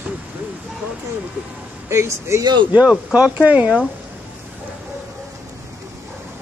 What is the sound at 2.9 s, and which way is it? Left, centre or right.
Speech, right.